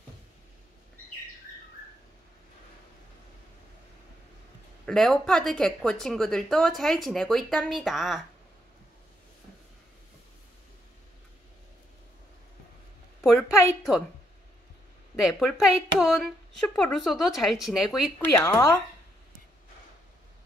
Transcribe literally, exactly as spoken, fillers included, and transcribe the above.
Leopard gecko 친구들도 잘 지내고 있답니다. Ball python. 네, ball python 슈퍼루소도 잘 지내고 있고요.